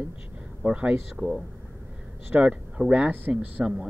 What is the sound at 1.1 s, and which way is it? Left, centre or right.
Speech, centre.